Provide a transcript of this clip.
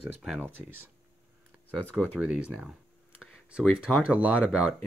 As penalties. So let's go through these now. So we've talked a lot about